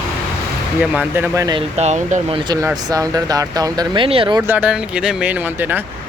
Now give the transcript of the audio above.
ఇక వంతెన పైన వెళ్తూ ఉంటారు మనుషులు, నడుస్తూ ఉంటారు, దాటుతూ ఉంటారు. మెయిన్ ఇక రోడ్ దాటడానికి ఇదే మెయిన్ వంతెన.